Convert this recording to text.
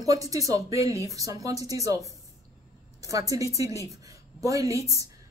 Quantities of bay leaf, some quantities of fertility leaf. Boil it.